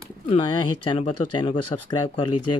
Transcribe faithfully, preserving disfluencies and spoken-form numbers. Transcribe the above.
नया ही चैनल पर तो चैनल को सब्सक्राइब कर लीजिएगा।